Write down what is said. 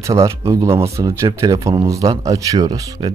Haritalar uygulamasını cep telefonumuzdan açıyoruz ve